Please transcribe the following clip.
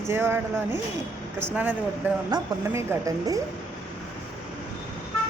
విజయవాడలోని కృష్ణానది ఒడ్డున ఉన్న పున్నమి ఘాట్ అండి.